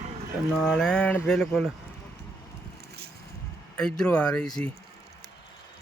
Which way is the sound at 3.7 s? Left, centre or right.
Centre.